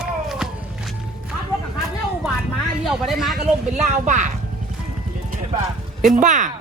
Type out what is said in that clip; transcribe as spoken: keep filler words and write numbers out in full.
ขับรถกับขับเลี้ยวบาดมาเลี้ยวไปได้มาก็ล่มเป็นลาวบ้า เป็นบ้า